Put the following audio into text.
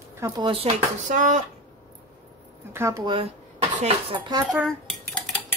A couple of shakes of salt, a couple of shakes of pepper.